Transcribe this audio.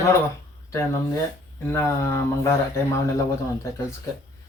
ನೋಡುವ ಟೈಮ್ ನಮಗೆ ಇನ್ನು ಮಂಗಳವಾರ ಟೈಮ್, ಅವನ್ನೆಲ್ಲ ಓದೋವಂತೆ ಕೆಲಸಕ್ಕೆ.